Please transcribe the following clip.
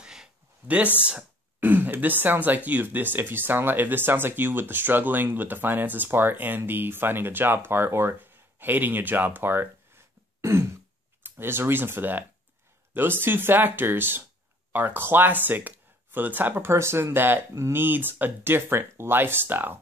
This, if this sounds like you, if this sounds like you with the struggling with the finances part and the finding a job part or hating your job part, there's a reason for that. Those two factors are classic for the type of person that needs a different lifestyle.